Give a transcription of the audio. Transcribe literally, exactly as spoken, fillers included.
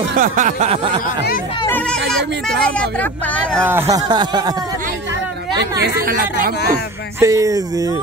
Cayó en mi trampa, viejo. Es que esa es la trampa. Sí, sí.